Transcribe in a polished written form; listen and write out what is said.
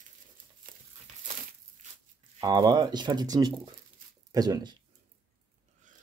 Aber ich fand die ziemlich gut. Persönlich.